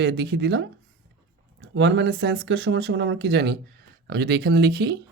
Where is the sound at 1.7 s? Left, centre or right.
Right.